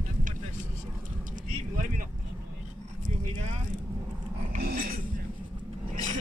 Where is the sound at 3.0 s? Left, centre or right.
Right.